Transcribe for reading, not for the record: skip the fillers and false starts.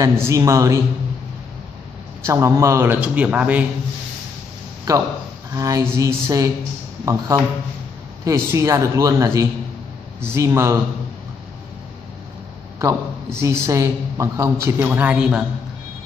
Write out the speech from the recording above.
Gần JM đi. Trong đó M là trung điểm AB cộng 2JC bằng 0. Thế thì suy ra được luôn là gì? JM cộng JC bằng 0, triệt tiêu con 2 đi mà.